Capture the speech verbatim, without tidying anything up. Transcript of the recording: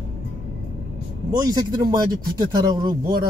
뭐 이 새끼들은 뭐 아주 쿠데타라고 그러고 뭐하라.